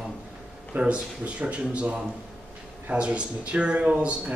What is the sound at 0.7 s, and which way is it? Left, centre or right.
Speech, right.